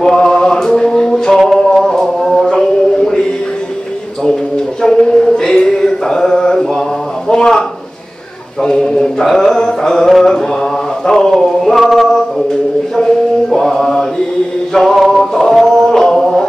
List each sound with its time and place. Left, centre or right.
0.0 s mantra: centre
1.4 s music: centre
4.8 s a sound: centre
8.6 s a sound: centre
9.3 s music: centre
11.1 s a sound: centre
11.7 s male singing: centre
12.9 s chant: centre
14.7 s music: centre